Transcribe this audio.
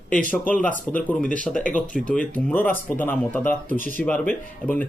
এই সকল রাজপথের কর্মীদের সাথে একত্রিত হয়ে তোমরাও রাজপথে নামো, তাদের আত্মবিশ্বাসী বাড়বে এবং।